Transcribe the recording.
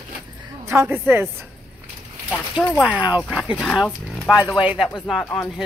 Tonka says, after a while, crocodiles. By the way, that was not on